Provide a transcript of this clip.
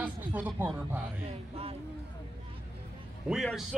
For the porta potty. We are so